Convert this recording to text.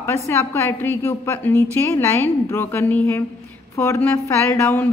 वापस से आपको ट्री के ऊपर नीचे लाइन ड्रॉ करनी है। फोर्थ में फेल डाउन।